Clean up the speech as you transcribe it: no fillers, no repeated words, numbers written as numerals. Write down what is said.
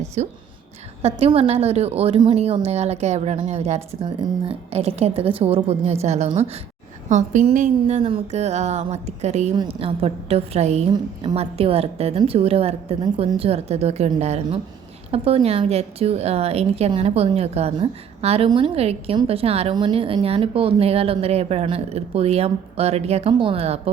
വെച്ചു. സത്യം പറഞ്ഞാൽ ഒരു 1 മണി 1:15 ആയപ്പോഴാണ് ഞാൻ വിചാരിച്ചത് ഇന്ന് ഇലക്കകത്തൊക്കെ ചോറ് പൊതിഞ്ഞ് വെച്ചാലോ എന്ന്. പിന്നെ ഇന്ന് നമുക്ക് മത്തിക്കറിയും പൊട്ടറ്റോ ഫ്രൈയും മത്തി വറുത്തതും ചൂര വറുത്തതും കൊഞ്ച് വറുത്തതും ഒക്കെ ഉണ്ടായിരുന്നു. അപ്പോൾ ഞാൻ വിചാരിച്ചു എനിക്കങ്ങനെ പൊതിഞ്ഞ് വെക്കാമെന്ന്. ആരോമനും കഴിക്കും, പക്ഷേ ആരോമന് ഞാനിപ്പോൾ 1:15 1:30 ആയപ്പോഴാണ് ഇത് പൊതിയാൻ റെഡിയാക്കാൻ പോകുന്നത്. അപ്പോൾ.